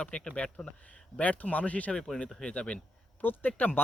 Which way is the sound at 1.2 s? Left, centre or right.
Left.